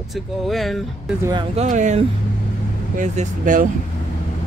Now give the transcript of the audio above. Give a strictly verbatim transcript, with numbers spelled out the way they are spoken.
To go in. This is where I'm going. Where's this bell?